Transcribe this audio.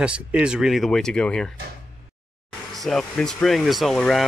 Is really the way to go here. So I've been spraying this all around.